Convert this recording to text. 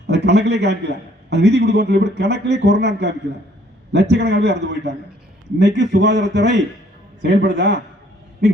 அது கணக்கிலே காமிக்கல. அது நிதி கொடுக்கணும்னு சொல்லி கணக்கிலே கொரோனான்னு காமிக்கல. லட்சக்கணக்கான பேர் இறந்து போயிட்டாங்க. இன்னைக்கு சுகாதாரத்துறை செயல்படுதா?